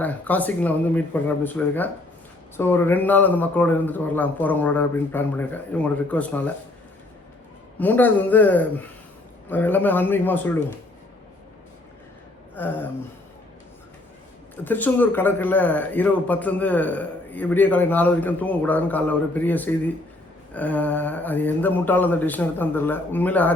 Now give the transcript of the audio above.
காசிக்கு நான் வந்து மீட் பண்ணுறேன் அப்படின்னு சொல்லியிருக்கேன். ஸோ ஒரு 2 நாள் அந்த மக்களோட இருந்துட்டு வரலாம் போகிறவங்களோட அப்படின்னு பிளான் பண்ணியிருக்கேன் இவங்களோட ரிக்வஸ்ட்னால. மூன்றாவது வந்து எல்லாமே ஆன்மீகமாக சொல்லிடுவோம். திருச்செந்தூர் கடற்கரையில் இரவு 10லேருந்து விடிய காலை 4 வரைக்கும் தூங்கக்கூடாதுன்னு காலைல ஒரு பெரிய செய்தி. அது எந்த முட்டாள் அந்த டிசிஷன் எடுத்தான்னு தெரில. உண்மையிலே.